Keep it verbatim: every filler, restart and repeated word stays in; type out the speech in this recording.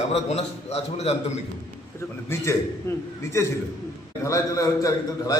আমরা গণেশ আছে বলে জানতাম না কেউ, মানে নিচে নিচে ছিল। ঢালাই টালাই হচ্ছে আর কিন্তু ঢালাই।